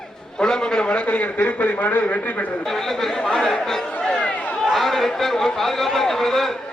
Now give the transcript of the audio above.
குளமங்கலம் வழக்கறிஞர் திருப்பதி மாடு வெற்றி பெற்றது. வெள்ளம் மாடு ரிட்டர்ன், மாடு ரிட்டர்ன். ஒரு பாதுகாப்பா இருக்கு பிரதர்.